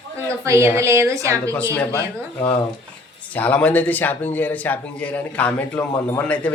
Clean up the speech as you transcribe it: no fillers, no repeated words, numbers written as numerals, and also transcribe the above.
ఇంకా పోయేది లేదు, షాపింగ్ ఏం అందుకోసమే అబ్బా. లేదు. చాలా మంది అయితే షాపింగ్ చేయరా షాపింగ్ చేయరా అని కామెంట్లో మొన్న మొన్న అయితే.